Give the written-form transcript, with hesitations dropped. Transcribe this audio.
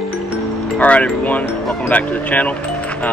Alright everyone, welcome back to the channel.